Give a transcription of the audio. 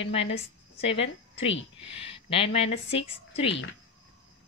Minus 7, 3. 9 minus 6, 3.